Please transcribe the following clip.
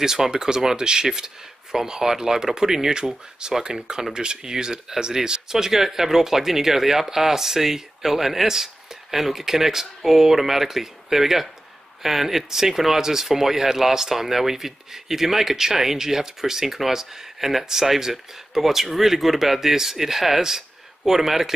This one because I wanted to shift from high to low, but I put it in neutral so I can kind of just use it as it is. So once you go have it all plugged in, you go to the app, R, C, L, and S, and look, it connects automatically. There we go. And it synchronizes from what you had last time. Now, if you make a change, you have to press synchronize, and that saves it. But what's really good about this, it has automatically